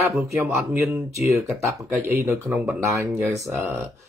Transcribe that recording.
ព្រោះខ្ញុំអត់មានជាកាតព្វកិច្ចអីនៅក្នុងបណ្ដាញ។